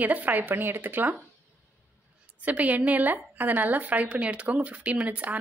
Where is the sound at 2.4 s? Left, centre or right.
Right.